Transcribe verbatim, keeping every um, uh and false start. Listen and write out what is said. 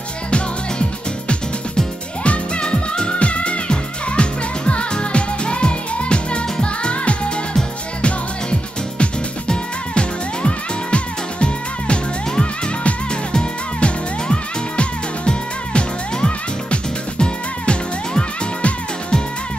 You gonna do? Everybody, everybody, hey, everybody, what you gonna do?